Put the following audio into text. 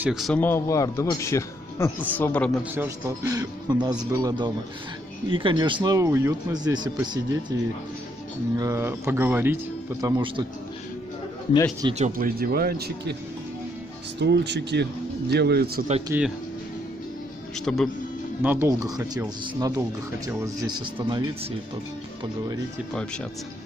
Всех самовар, да вообще собрано все, что у нас было дома. И, конечно, уютно здесь и посидеть, и поговорить, потому что мягкие теплые диванчики, стульчики делаются такие, чтобы надолго хотелось здесь остановиться и поговорить, и пообщаться.